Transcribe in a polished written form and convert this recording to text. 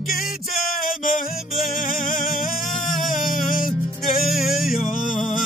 Gidemem ben.